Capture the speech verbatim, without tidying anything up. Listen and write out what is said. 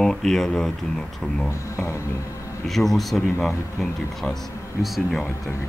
Et à l'heure de notre mort. Amen. Je vous salue Marie, pleine de grâce, le Seigneur est avec